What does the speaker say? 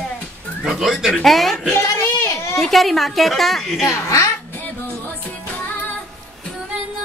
覗いてる。え？光負けた。あ？